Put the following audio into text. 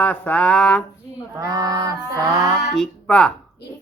সা। তা সা। ইকফা।